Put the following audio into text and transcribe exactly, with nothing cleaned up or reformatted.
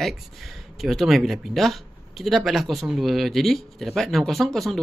X. Okay, lepas tu main pindah-pindah. Kita dapatlah kosong dua. Jadi kita dapat enam kosong kosong dua.